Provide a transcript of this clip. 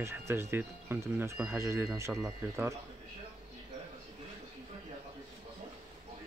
حتى جديد، ونتمنى تكون حاجة جديدة ان شاء الله plus tard.